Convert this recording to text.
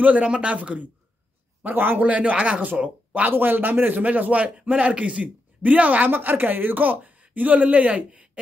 Hira ma dhaafi kariyo. Marka waxaan ku leeyahay, cagaha ka soco. Waxaad u qayl dhaaminayso meeshaas waa mana arkaysiin. Biryaha waxaa ma arkaya idinkoo idoo la leeyahay.